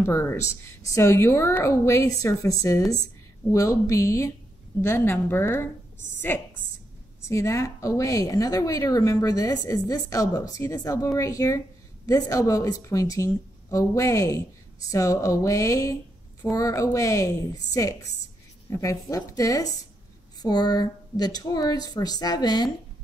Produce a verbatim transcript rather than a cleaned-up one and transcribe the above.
Numbers. So your away surfaces will be the number six. See that? Away. Another way to remember this is this elbow. See this elbow right here? This elbow is pointing away. So away for away, six. If I flip this for the towards for seven,